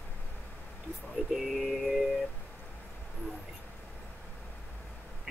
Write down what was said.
Divided by.